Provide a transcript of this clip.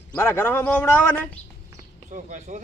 મારા ઘરમાં હમણાં આવે ને. શું કોઈ શું?